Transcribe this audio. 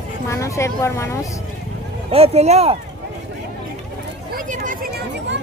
মানুষের পর মানুষ।